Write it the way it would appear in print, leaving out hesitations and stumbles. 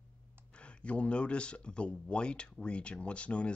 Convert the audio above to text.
You'll notice the white region, what's known as